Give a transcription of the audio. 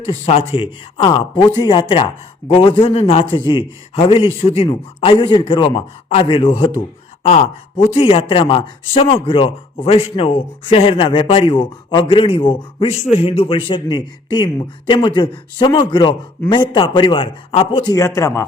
સાથે આ પોથી યાત્રા ગોવર્ધનનાથજી હવેલી સુધીનું આયોજન કરવામાં આવેલું હતું. આ પોથી યાત્રામાં સમગ્ર વૈષ્ણવો, શહેરના વેપારીઓ, અગ્રણીઓ, વિશ્વ હિન્દુ પરિષદની ટીમ તેમજ સમગ્ર મહેતા પરિવાર આ પોથી યાત્રામાં.